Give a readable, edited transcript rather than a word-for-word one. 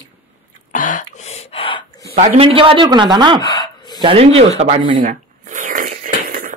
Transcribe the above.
5 minute के बाद ही रुकना था ना, चैलेंज है उसका 5 मिनट का।